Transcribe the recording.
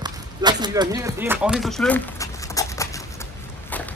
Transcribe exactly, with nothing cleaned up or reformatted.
Lassen die dann hier jetzt eben auch nicht so schlimm.